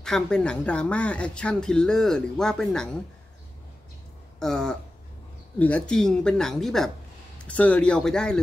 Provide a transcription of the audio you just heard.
ทำเป็นหนังดราม่าแอคชั่น thriller หรือว่าเป็นหนัง เหนือจริงเป็นหนังที่แบบ surreal ไปได้เลย